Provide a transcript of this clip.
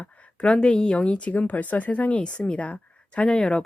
그런데 이 영이 지금 벌써 세상에 있습니다. 자녀 여러분.